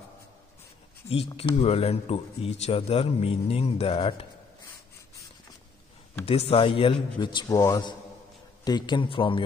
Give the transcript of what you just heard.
equivalent to each other, meaning that this IL which was taken from